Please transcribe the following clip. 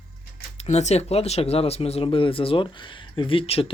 На цих вкладишах зараз ми зробили зазор від 4.